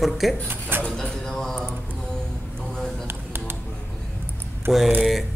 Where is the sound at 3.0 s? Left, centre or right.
Right.